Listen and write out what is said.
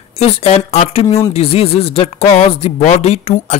Is an autoimmune disease that causes the body to